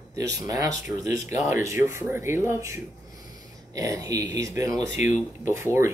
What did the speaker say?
This master, this God is your friend. He loves you. And he's been with you before.